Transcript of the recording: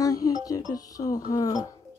My headache is so hard.